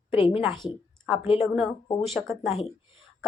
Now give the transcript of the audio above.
प्रेमी नाही. आपले लग्न होऊ शकत नाही.